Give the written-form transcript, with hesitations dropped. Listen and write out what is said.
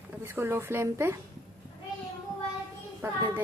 अब इसको low flame पे पकने दें।